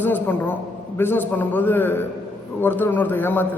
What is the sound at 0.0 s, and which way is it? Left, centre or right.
A man's voice, centre.